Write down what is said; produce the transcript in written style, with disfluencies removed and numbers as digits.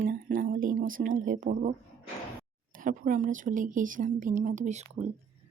না, না হলে ইমোশনাল হয়ে পড়বো। তারপর আমরা চলে গিয়েছিলাম বেণীমাধব স্কুল।